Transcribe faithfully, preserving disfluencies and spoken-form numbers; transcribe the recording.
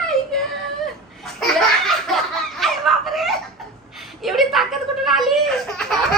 आई गं. आई बापरे, एवढी ताकद कुठून आली?